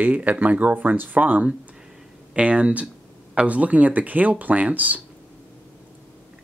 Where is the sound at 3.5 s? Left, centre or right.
Right.